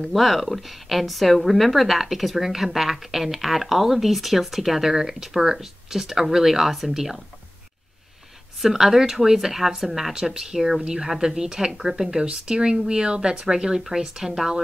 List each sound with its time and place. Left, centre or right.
0.1 s a woman's voice: centre
8.5 s speech: centre
10.1 s speech: centre
12.3 s speech: right; by 14.5 s centre